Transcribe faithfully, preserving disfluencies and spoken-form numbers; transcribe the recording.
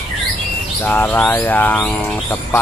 Cara yang tepat.